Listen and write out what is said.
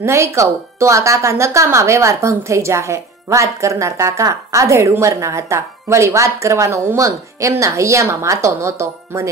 નહીં કહું તો આ કાકા નકામા વ્યવહાર ભંગ થઈ જાહે. વાત કરનાર કાકા આધેડ ઉંમરના હતા. વળી વાત કરવાનો ઉમંગ એમના હૈયામાં માતો નહોતો. મને